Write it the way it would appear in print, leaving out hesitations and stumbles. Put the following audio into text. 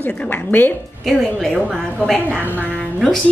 Cho các bạn biết cái nguyên liệu mà cô bé làm mà nước.